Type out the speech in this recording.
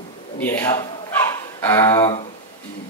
Direhab.